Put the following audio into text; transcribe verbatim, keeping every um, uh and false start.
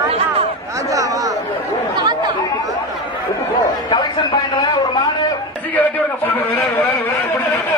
Collection பாயிண்ட்ல ஒரு மாடு சீக்கிரம் வெட்டி விடுங்க.